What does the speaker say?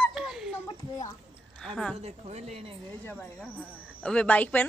हाँ। तो देखो, ये लेने गए जब आएगा। हाँ। वे बाइक पे।